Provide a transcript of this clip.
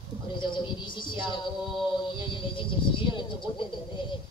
그래서 우리 미수 씨하고 인연이 맺은 지 1년은 좀 못 됐는데.